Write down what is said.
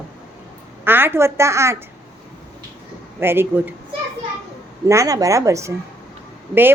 8 વત્તા 8. Very good. ના ના, બરાબર છે. બે.